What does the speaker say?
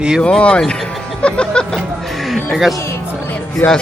Yun. Sulit. Yeah,